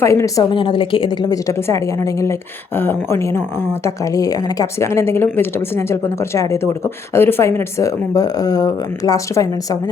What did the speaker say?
5 minutes ആകുമ്പോൾ ഞാൻ അതിലേക്ക് എന്തെങ്കിലും വെജിറ്റബിൾസ് ആഡ് ചെയ്യാനുണ്ടെങ്കിൽ, ലൈക്ക് ഒണിയനോ തക്കാളി, അങ്ങനെ ക്യാപ്സിക്കം, അങ്ങനെ എന്തെങ്കിലും വെജിറ്റബിൾസ് ഞാൻ ചിലപ്പോൾ ഒന്ന് കുറച്ച് ആഡ് ചെയ്ത് കൊടുക്കും. അതൊരു 5 മിനിറ്റ്സ് മുമ്പ്, ലാസ്റ്റ് 5 മിനിറ്റ്സ് ആകുമ്പോൾ.